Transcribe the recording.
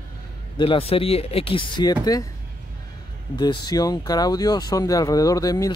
De la serie X7 de Sion Car Audio son de alrededor de